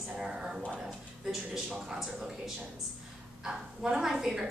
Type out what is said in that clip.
Center or one of the traditional concert locations. One of my favorite